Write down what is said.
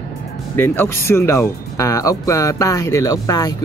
Đến ốc xương đầu, ốc tai, đây là ốc tai.